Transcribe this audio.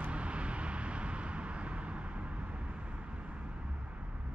(no speech)